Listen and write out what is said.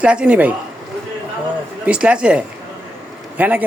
আছে নি ভাই? পিছলা আছে? ফেনা।